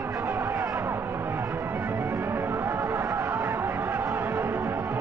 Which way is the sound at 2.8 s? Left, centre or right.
Right.